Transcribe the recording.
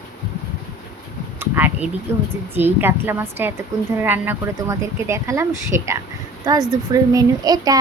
আর এদিকে হচ্ছে যেই কাতলা মাছটা এতক্ষণ ধরে রান্না করে তোমাদেরকে দেখালাম সেটা। তো আজ দুপুরের মেনু এটা।